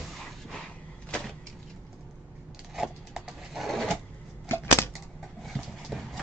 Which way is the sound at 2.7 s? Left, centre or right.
Centre.